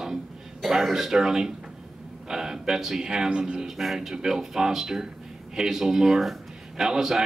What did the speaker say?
Barbara Sterling, Betsy Hanlon, who's married to Bill Foster, Hazel Moore. Alice.